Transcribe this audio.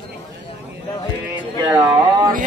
3-11 और।